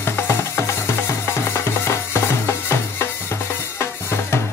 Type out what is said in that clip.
(no speech)